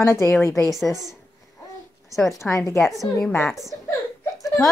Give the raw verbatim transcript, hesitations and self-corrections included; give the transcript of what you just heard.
On a daily basis. So it's time to get some new mats.